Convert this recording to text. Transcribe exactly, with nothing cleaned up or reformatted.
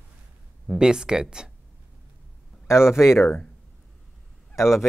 Biscuit. Elevator. Elevator.